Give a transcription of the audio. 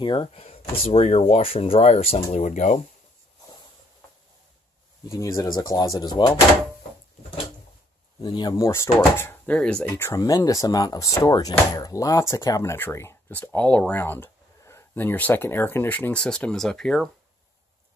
Here, this is where your washer and dryer assembly would go. You can use it as a closet as well. And then you have more storage. There is a tremendous amount of storage in here. Lots of cabinetry, just all around. And then your second air conditioning system is up here.